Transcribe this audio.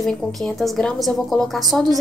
Vem com 500 gramas, eu vou colocar só